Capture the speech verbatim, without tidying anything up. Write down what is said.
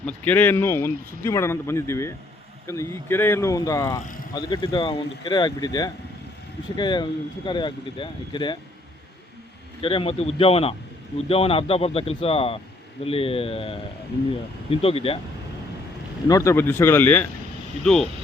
ಮತ್ತು ಕೆರೆಯನ್ನು ಒಂದು ಸುದ್ದಿ ಮಾಡೋಣ ಅಂತ ಬಂದಿದ್ದೀವಿ. ಯಾಕಂದರೆ ಈ ಕೆರೆಯಲ್ಲೂ ಒಂದು ಹದಗೆಟ್ಟಿದ್ದ ಒಂದು ಕೆರೆ ಆಗಿಬಿಟ್ಟಿದೆ, ವಿಷಕಾರಿ ವಿಷಕಾರಿ ಆಗಿಬಿಟ್ಟಿದೆ ಈ ಕೆರೆ. ಕೆರೆ ಮತ್ತು ಉದ್ಯಾನವನ, ಈ ಉದ್ಯಾನವನ ಅರ್ಧ ಬರ್ಧ ಕೆಲಸದಲ್ಲಿ ನಿಮಗೆ ನಿಂತೋಗಿದೆ. ನೋಡ್ತಾ ಇರ್ಬೋದು ದೃಶ್ಯಗಳಲ್ಲಿ ಇದು.